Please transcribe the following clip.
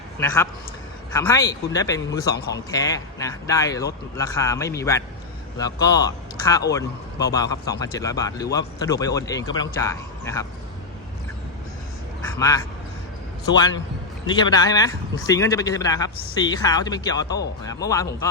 นะครับ ทำให้คุณได้เป็นมือสองของแท้นะได้รถราคาไม่มี VAT แล้วก็ค่าโอนเบาๆครับ 2,700 บาท หรือว่าสะดวกไปโอนเองก็ไม่ต้องจ่ายนะครับ มา ส่วนนี่เกียร์ธรรมดาใช่ไหมสีเงินจะเป็นเกียร์ธรรมดาครับ สีขาวจะเป็นเกียร์ออโต้นะครับเมื่อวานผมก็